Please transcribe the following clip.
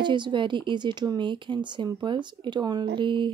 It is very easy to make and simple. It only